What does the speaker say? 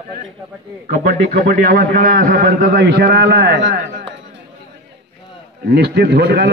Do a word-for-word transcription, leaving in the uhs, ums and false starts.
कबड्डी कबड्डी आवाज करा असा पंचाचा इशारा आलाय. निश्चित होत.